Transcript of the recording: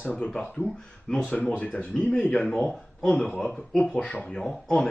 Un peu partout, non seulement aux États-Unis, mais également en Europe, au Proche-Orient, en